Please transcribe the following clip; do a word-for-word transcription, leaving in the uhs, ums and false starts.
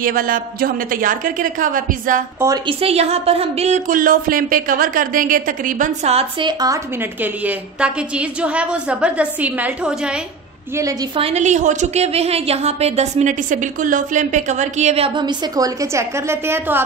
ये वाला जो हमने तैयार करके रखा हुआ है पिज्जा, और इसे यहाँ पर हम बिल्कुल लो फ्लेम पे कवर कर देंगे तकरीबन सात से आठ मिनट के लिए, ताकि चीज जो है वो जबरदस्ती मेल्ट हो जाए। ये ले जी, फाइनली हो चुके हुए हैं। यहाँ पे दस मिनट इसे बिल्कुल लो फ्लेम पे कवर किए हुए। अब हम इसे खोल के चेक कर लेते हैं। तो आप।